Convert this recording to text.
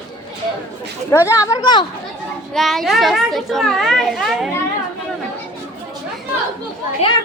রোজা আবার গো। Like, subscribe, comment.